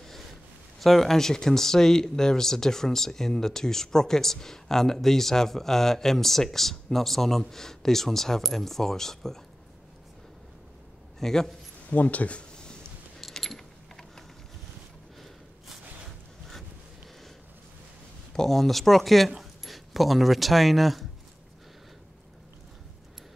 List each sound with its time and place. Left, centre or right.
0.7 s speech: centre
11.1 s speech: centre
11.9 s speech: left
13.2 s keys jangling: centre
18.3 s speech: centre